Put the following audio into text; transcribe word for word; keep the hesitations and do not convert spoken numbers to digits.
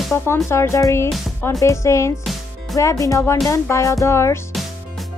Perform surgeries on patients who have been abandoned by others.